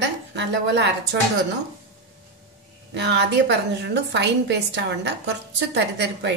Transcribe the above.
നല്ലപോലെ അരച്ചോണ്ട് വന്നു. ഞാൻ ആദ്യം പറഞ്ഞിട്ടുണ്ട് ഫൈൻ പേസ്റ്റ് ആവണ്ട, കുറച്ച് തരിതരിപ്പായിട്ട്.